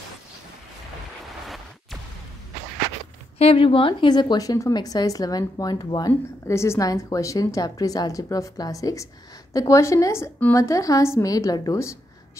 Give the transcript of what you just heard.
Hey everyone, here's a question from exercise 11.1. This is 9th question, chapter is Algebra of Classics. The question is, mother has made laddus.